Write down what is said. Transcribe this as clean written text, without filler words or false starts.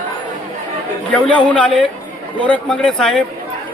येवल्याहून आले गोरख मंगडे साहेब.